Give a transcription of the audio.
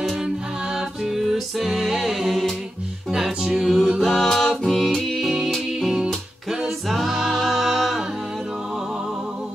Have to say that you love me, 'cause I don't.